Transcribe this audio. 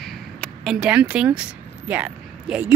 And them things, yeah, you.